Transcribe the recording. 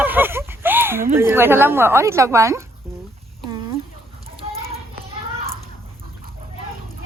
Muaj thaj lab muaj ob tib dlog pas.